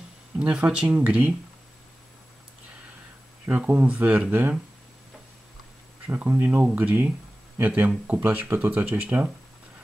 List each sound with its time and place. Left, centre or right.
0.4 s speech: centre
3.6 s speech: right
6.0 s speech: right
6.4 s speech: centre